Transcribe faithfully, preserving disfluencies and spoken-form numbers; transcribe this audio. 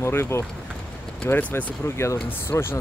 Рыбу. Говорит своей супруге: я должен срочно.